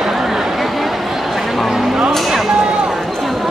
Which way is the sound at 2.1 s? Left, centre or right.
Centre.